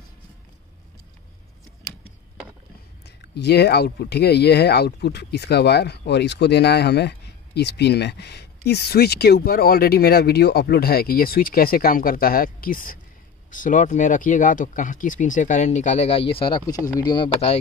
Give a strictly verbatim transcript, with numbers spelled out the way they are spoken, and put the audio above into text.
ये है आउटपुट, ठीक है, ये है आउटपुट इसका वायर, और इसको देना है हमें इस पिन में। इस स्विच के ऊपर ऑलरेडी मेरा वीडियो अपलोड है कि ये स्विच कैसे काम करता है, किस स्लॉट में रखिएगा तो कहाँ किस पिन से करंट निकालेगा, ये सारा कुछ उस वीडियो में बताया।